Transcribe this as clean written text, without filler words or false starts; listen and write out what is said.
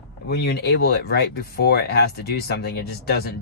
When you enable it right before it has to do something, it just doesn't